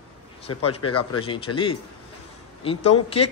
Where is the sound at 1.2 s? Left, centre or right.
Centre.